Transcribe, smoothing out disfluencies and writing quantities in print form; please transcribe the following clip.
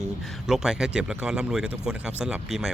โรคภัยไข้เจ็บแล้วก็ร่ำรวยกันทุกคนนะครับสำหรับปีใหม่